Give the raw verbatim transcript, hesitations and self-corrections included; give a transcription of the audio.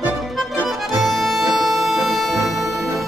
(no speech)